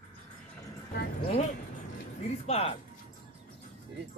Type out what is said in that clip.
30 ପାଲ। 30।